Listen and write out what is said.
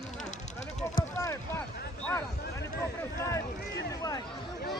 Далеко бросает, Макс! Макс, далеко бросает, скидывай!